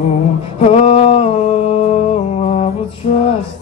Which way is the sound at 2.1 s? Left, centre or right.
Left.